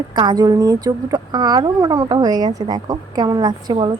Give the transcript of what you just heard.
কাজল নিয়ে চোখ দুটো আরও মোটা মোটা হয়ে গেছে, দেখো কেমন লাগছে বলো।